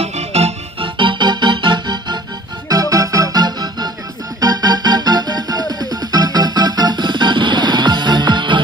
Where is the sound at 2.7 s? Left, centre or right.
Right.